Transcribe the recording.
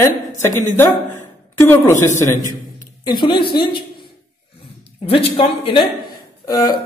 And second is the tuberculosis syringe. Insulin syringe which come in a